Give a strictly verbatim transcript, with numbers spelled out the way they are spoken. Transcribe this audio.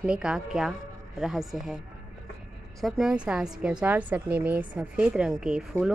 का क्या रहस्य है। स्वप्न शास्त्र के अनुसार सपने में सफ़ेद रंग के फूलों।